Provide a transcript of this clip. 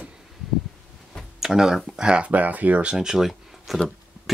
Another half bath here essentially for the